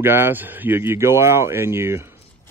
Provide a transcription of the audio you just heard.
Guys, you go out and you